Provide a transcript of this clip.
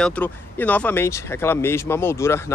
E novamente aquela mesma moldura na